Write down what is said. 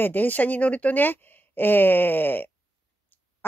電車に乗るとね、